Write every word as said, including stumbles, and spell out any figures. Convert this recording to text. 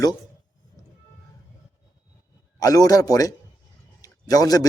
আলু ওঠার পরে যখন সে।